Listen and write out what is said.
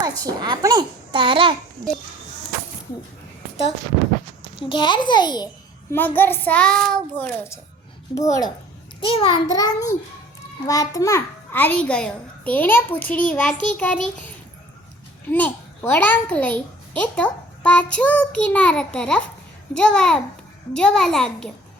પછી આપણે તારા તો ઘેર જઈએ. મગર સાવ ભોળો છે, ભોળો. તે વાંદરાની વાતમાં આવી ગયો. તેણે પૂંછડી વાંકી કરી ને વળાંક લઈ એ તો પાછો કિનારા તરફ જવા લાગ્યો.